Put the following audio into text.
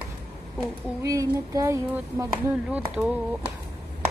Uuwi na tayo at magluluto.